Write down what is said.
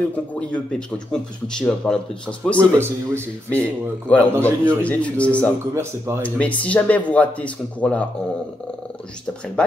Le concours IEP, parce que du coup on peut switcher, parler un peu de Sciences Po aussi. Ouais, bah c'est Mais voilà, on d'ingénierie ou c'est ça. De commerce, c'est pareil. Mais si jamais vous ratez ce concours-là juste après le bac,